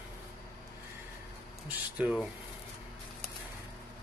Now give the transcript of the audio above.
Still.